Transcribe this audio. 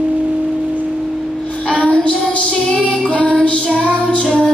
反正习惯笑着。